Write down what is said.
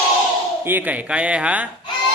एक आहे. काय आहे हा?